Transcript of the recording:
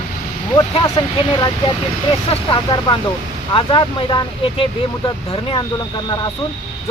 मोठ्या संख्येने राज्यातील 63,000 बांधव आझाद मैदान येथे बेमुदत धरणे आंदोलन करणार असून.